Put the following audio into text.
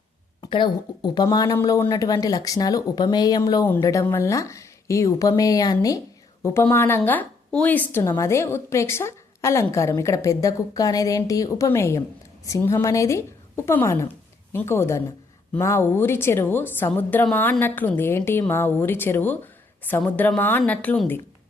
ఇక్కడ ఉపమానంలో ఉన్నటువంటి లక్షణాలు ఉపమేయంలో ఉండటం వలన ఈ ఉపమేయాన్ని ఉపమానంగా ఊహిస్తున్నాం. అదే ఉత్ప్రేక్ష అలంకారం. ఇక్కడ పెద్ద కుక్క అనేది ఏంటి? ఉపమేయం. సింహం అనేది ఉపమానం. ఇంకో ఉదాహరణ, మా ఊరి చెరువు సముద్రమా అన్నట్లుంది. ఏంటి? మా ఊరి చెరువు సముద్రమా అన్నట్లుంది.